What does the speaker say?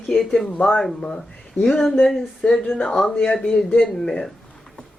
Mülkiyetin var mı? Yığınların sırrını anlayabildin mi?